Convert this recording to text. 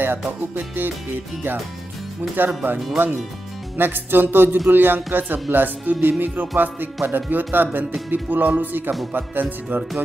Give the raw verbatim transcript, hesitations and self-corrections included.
Atau U P T P tiga Muncar Banyuwangi. Next, contoh judul yang kesebelas, studi mikroplastik pada biota bentik di Pulau Lusi, Kabupaten Sidoarjo.